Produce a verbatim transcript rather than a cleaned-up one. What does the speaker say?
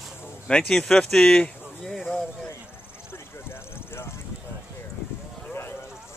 nineteen fifty.